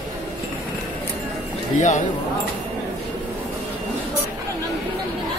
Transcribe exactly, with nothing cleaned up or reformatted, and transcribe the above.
भैया।